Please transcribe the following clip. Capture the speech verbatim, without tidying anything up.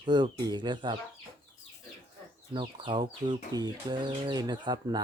เพื่อปีกแล้วครับ นกเขาพือปีกเลยนะครับหนา